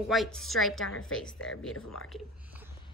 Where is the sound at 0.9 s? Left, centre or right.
Left.